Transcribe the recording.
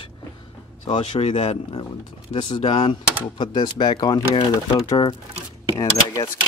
So I'll show you that. This is done. We'll put this back on here, the filter, and that gets